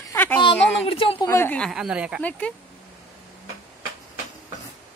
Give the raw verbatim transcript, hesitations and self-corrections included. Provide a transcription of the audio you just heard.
ആ, എന്നാ ഒന്നും കൂടി ചുമപ്പുമ്പോ നിക്ക്. അന്നറിയാക്കാം. നിക്ക്.